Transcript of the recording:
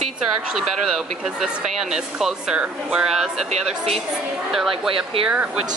Seats are actually better though because this fan is closer, whereas at the other seats they're like way up here, which